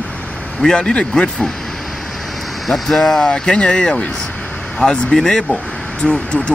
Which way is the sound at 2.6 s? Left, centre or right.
Centre.